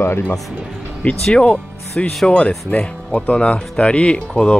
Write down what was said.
ありますね。一応推奨はですね、大人2人、子